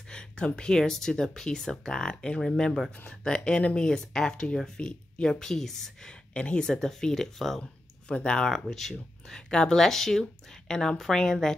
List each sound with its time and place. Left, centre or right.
0.1 s a sound: centre
0.6 s speech: centre
6.0 s speech: left
6.6 s speech: centre
8.1 s speech: centre
8.5 s speech: centre
9.5 s speech: centre